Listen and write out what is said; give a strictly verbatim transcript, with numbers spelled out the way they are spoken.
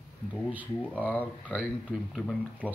Those who are trying to implement.